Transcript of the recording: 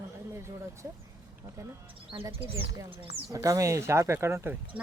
ఉంటుంది, మీరు చూడొచ్చు. ఓకేనా? అందరికీ జై శ్రీరామ్ ఫ్రెండ్స్. అక్క, మీ షాప్ ఎక్కడ ఉంటుంది?